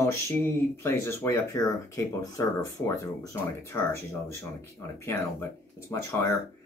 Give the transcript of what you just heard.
She plays this way up here, capo third or fourth. If it was on a guitar, she's obviously on a piano, but it's much higher.